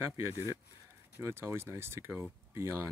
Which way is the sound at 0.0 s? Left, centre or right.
Right.